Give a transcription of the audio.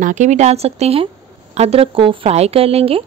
बना के भी डाल सकते हैं। अदरक को फ्राई कर लेंगे।